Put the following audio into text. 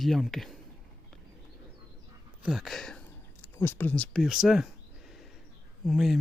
Ямки. Так, ось, в принципі, і все. Ми.